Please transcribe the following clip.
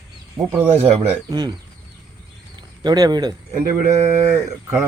ഭൂപ്രദേശമാണ് ഇവിടെ. എവിടെയാ വീട്? എന്റെ വീട്.